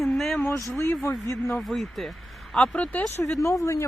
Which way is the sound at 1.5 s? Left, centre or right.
Centre.